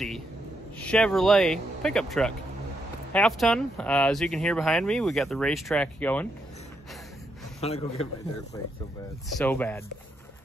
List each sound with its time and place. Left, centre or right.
0.7 s speech: centre
7.6 s a man's voice: centre
9.4 s speech: centre